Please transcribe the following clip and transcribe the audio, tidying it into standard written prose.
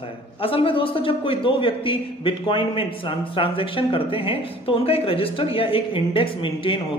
है। असल में दोस्तों, जब कोई दो व्यक्ति बिटकॉइन में ट्रांजैक्शन करते हैं तो उनका एक रजिस्टर या एक इंडेक्स मेंटेन होता।